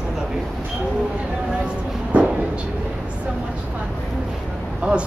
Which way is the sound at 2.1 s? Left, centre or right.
Right.